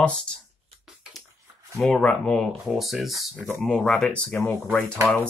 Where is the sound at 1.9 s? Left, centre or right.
Centre.